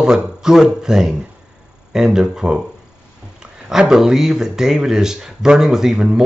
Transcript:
Of a good thing. End of quote. I believe that David is burning with even